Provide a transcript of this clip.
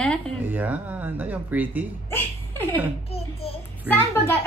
Ayan. Ayan, pretty. Saan ba?